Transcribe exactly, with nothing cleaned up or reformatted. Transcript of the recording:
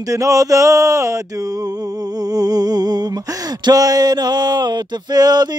In all the doom, trying hard to fill the